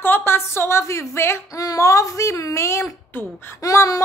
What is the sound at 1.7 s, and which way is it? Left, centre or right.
A woman's voice, left.